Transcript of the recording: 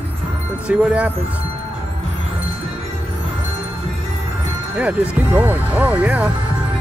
Let's see what happens. Yeah, just keep going. Oh, yeah.